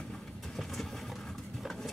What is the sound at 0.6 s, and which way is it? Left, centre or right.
Vehicle, centre.